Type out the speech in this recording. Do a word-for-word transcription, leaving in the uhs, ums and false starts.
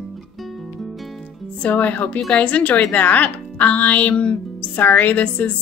So I hope you guys enjoyed that. I'm sorry this is